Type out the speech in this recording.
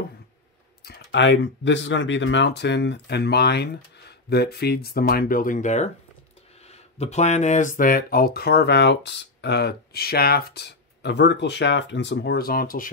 This is going to be the mountain and mine that feeds the mine building there. The plan is that I'll carve out a shaft, a vertical shaft and some horizontal